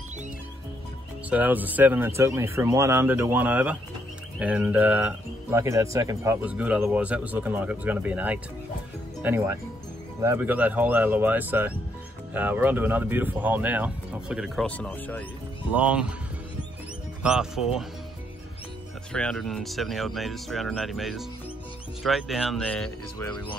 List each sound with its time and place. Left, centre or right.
1.3 s speech: centre
15.7 s speech: centre
17.2 s speech: centre
19.1 s speech: centre